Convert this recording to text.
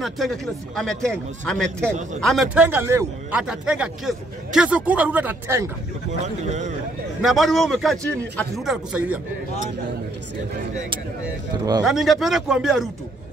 Anatenga kila siku, ametenga, ametenga, ametenga leo, atatenga kesho, kesho kutwa Ruto atatenga, na bado wewe umekaa chini ati Ruto anakusaidia. Na ningependa kuambia Ruto.